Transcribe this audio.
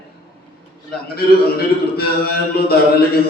അല്ല, അങ്ങനെ ഒരു കൃത്യമായുള്ള ധാരണയിലേക്ക്.